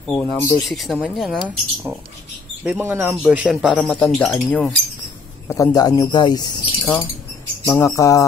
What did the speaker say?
Oh, number 6 naman yan ha. Oh. May mga numbers yan para matandaan nyo. Matandaan nyo guys. No? Mga ka